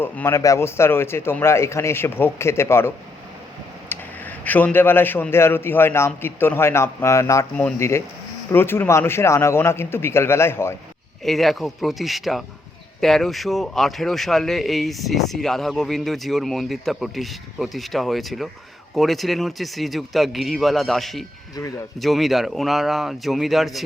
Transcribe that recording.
মানে ব্যবস্থা রয়েছে, তোমরা এখানে এসে ভোগ খেতে পারো। সন্ধেবেলায় সন্ধে আরতি হয়, নাম কীর্তন হয় নাট মন্দিরে। প্রচুর মানুষের আনাগোনা কিন্তু বিকালবেলায় হয়। এই দেখো প্রতিষ্ঠা 1318 সালে এই শ্রী শ্রী রাধা গোবিন্দ জিওর মন্দিরটা প্রতিষ্ঠা হয়েছিল। করেছিলেন হচ্ছে শ্রীযুক্তা গিরিবালা দাসী জমিদার। ওনারা জমিদার।